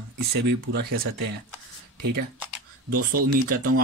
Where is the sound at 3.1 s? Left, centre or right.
Right.